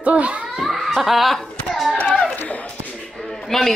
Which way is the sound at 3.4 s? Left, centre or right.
Centre.